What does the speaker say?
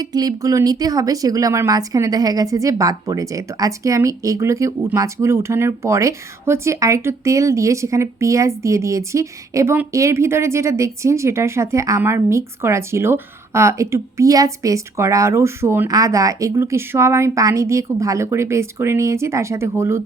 ক্লিপগুলো নিতে হবে সেগুলো আমার মাঝখানে দেখা গেছে যে বাদ পড়ে যায়। তো আজকে আমি এগুলোকে মাছগুলো উঠানোর পরে হচ্ছে আরেকটু তেল দিয়ে সেখানে পেঁয়াজ দিয়ে দিয়েছি এবং এর ভিতরে যেটা দেখছেন সেটার সাথে আমার মিক্স করা ছিল একটু পেঁয়াজ পেস্ট করা, রসুন, আদা, এগুলোকে সব আমি পানি দিয়ে খুব ভালো করে পেস্ট করে নিয়েছি। তার সাথে হলুদ।